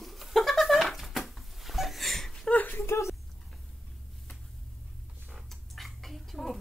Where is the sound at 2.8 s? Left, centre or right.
Left.